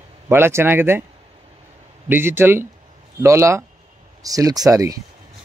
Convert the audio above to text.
ಭಾಳ ಚೆನ್ನಾಗಿದೆ. Digital Dola silk sari.